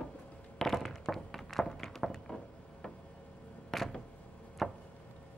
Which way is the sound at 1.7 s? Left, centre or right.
Centre.